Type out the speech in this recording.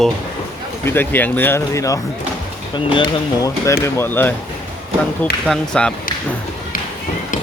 มีแต่เขียงเนื้อนะพี่น้อง ทั้งเนื้อทั้งหมูเต็มไปหมดเลย ทั้งทุบทั้งสับ